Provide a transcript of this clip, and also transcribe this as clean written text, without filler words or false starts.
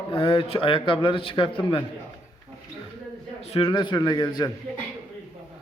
Ayakkabıları çıkarttım ben. Sürüne sürüne geleceksin.